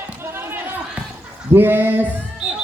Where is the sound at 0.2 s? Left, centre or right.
Right.